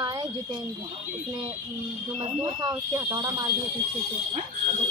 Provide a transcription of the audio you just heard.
है जितेंद्र, उसने जो मजदूर था उसके हथौड़ा मार दिया पीछे से।